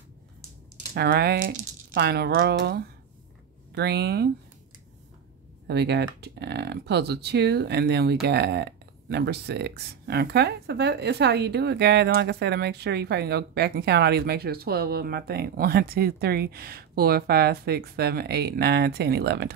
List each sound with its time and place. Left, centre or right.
0.9 s speech: right
5.7 s speech: right